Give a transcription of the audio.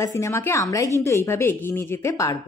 সিনেমাকে আমরাই কিন্তু এইভাবে এগিয়ে নিয়ে যেতে পারবো।